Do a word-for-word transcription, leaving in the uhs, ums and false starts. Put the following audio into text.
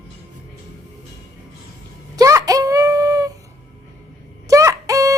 จ๊ะเอ จ๊ะเอ